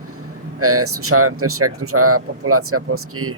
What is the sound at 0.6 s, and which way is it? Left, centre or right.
Speech, right.